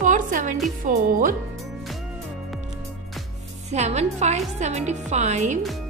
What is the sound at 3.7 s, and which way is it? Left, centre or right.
A woman's voice, right.